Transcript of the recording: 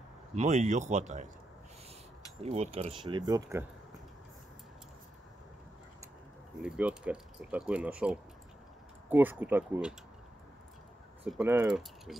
Но ее хватает. И вот, короче, лебедка. Лебедка. Вот такой нашел. Кошку такую. Цепляю.